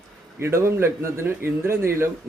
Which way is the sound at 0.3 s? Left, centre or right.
Right.